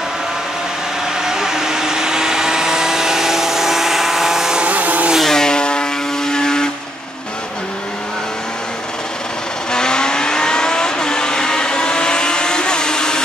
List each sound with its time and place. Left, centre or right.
1.2 s vehicle: centre
4.6 s vehicle: right
5.2 s vehicle: centre
9.7 s vehicle: centre